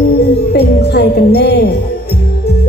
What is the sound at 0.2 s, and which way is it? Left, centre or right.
Music, left.